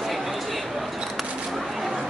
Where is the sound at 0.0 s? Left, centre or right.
Centre.